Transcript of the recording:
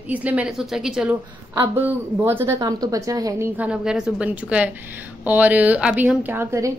इसलिए मैंने सोचा कि चलो अब बहुत ज़्यादा काम तो बचा है नहीं, खाना वगैरह सब बन चुका है और अभी हम क्या करें।